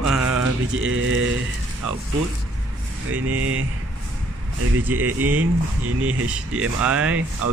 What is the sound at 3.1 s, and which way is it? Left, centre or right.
Speech, right.